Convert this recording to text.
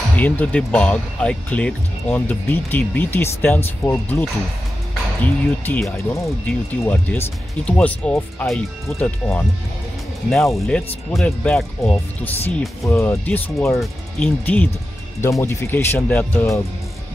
In the debug, I clicked on the BT. BT stands for Bluetooth. DUT, I don't know DUT what is. It was off, I put it on. Now let's put it back off to see if this were indeed the modification that